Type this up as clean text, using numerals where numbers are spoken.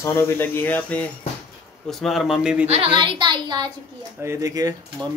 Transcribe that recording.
सोनू भी लगी है अपने उसमें और मम्मी भी देखिए, हमारी ताई आ चुकी है। ये देखिए मम्मी।